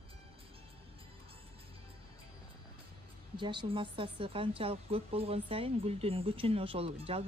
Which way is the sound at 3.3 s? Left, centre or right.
Centre.